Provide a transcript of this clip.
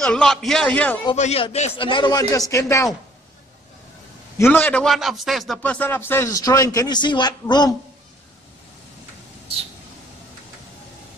A lot here, here, over here. There's another one just came down. You look at the one upstairs, the person upstairs is throwing. Can you see what room?